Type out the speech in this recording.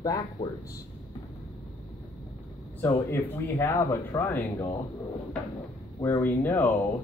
Backwards. So if we have a triangle where we know